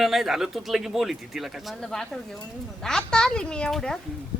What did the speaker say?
नाही झालं तूच लगी बोली ती तिला काय. म्हणलं भाकर घेऊन ये म्हणलं. आता आली मी एवढ्यात.